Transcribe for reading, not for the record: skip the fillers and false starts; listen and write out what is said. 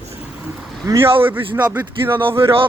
Miały być nabytki na nowy rok.